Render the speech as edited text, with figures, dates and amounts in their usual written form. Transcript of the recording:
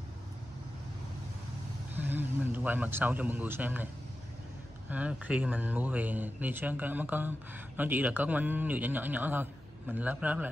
Mình quay mặt sau cho mọi người xem này. Khi mình mua về thì nó chỉ là có mảnh nhựa nhỏ nhỏ nhỏ thôi, mình lắp ráp lại.